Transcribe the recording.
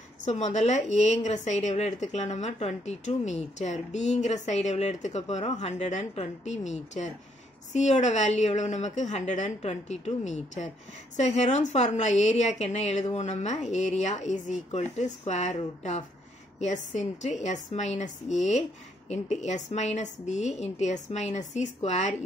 So முதல்ல ஏங்கிற side எவ்வளோ எடுத்துக்கலாம் நம்ம? 22 மீட்டர். பிங்கிற சைடு எவ்வளோ எடுத்துக்க போகிறோம்? 120 மீட்டர். சியோட வேல்யூ எவ்வளோ நமக்கு? 122 metre. So Heron's formula ஏரியாக்கு என்ன எழுதுவோம் நம்ம? Area is equal to square root of S into S minus A into S minus B into S minus C square.